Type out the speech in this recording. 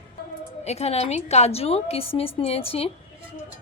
এখানে আমি কাজু কিশমিশ নিয়েছি।